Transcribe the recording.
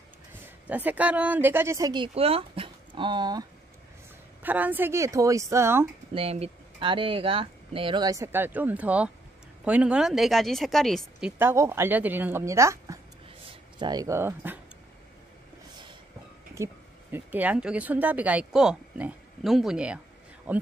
자, 색깔은 네 가지 색이 있고요. 파란색이 더 있어요. 네, 밑 아래가 네, 여러 가지 색깔 좀 더 보이는 거는 네 가지 색깔이 있다고 알려드리는 겁니다. 자, 이거 이렇게 양쪽에 손잡이가 있고, 네, 농분이에요.